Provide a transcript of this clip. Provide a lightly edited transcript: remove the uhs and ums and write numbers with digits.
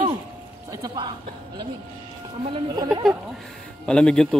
Sakit sa paa. Malamig. Malamig pala. Malamig yung tubig.